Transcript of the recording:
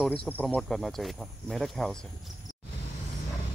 Tourist को promote करना चाहिए था मेरे ख्याल से।